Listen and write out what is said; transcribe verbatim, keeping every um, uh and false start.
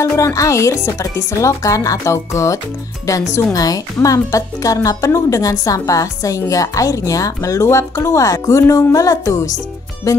Saluran air seperti selokan atau got dan sungai mampet karena penuh dengan sampah sehingga airnya meluap keluar. Gunung meletus.